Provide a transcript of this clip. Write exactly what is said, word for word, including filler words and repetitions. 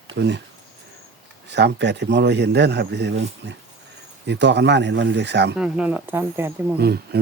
ตัวนี้ สามแปดที่หมอเราเห็นเด้อนะครับไปสิเบิ่งนี่ นี่ต่อกันมาเห็นวันเลขสาม อืมนั่นล่ะสามแปดที่มึง อืม